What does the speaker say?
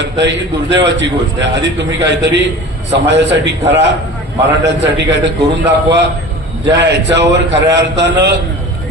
करताय, ही दुर्दैवाची गोष्ट आहे. आधी तुम्ही काहीतरी समाजासाठी करा, मराठ्यांसाठी काहीतरी करून दाखवा, ज्या याच्यावर खऱ्या अर्थानं.